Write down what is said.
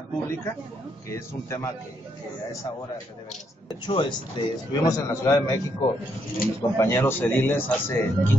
Pública, que es un tema que a esa hora se debe de hacer. De hecho, estuvimos en la Ciudad de México con mis compañeros ediles hace 15